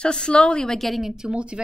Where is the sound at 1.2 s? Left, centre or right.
Centre.